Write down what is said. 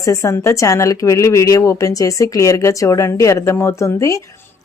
Process అంతా ఛానల్కి వెళ్ళి వీడియో ఓపెన్ చేసి క్లియర్గా చూడండి, అర్థమవుతుంది.